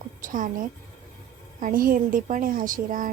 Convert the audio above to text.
खूप छान आहे आणि हेल्दी पण आहे हा शिरा.